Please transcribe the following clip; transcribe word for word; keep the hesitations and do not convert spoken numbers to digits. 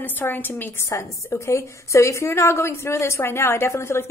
Starting to make sense, okay? So if you're not going through this right now, I definitely feel like